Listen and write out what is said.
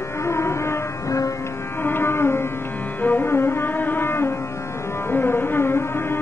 (no speech)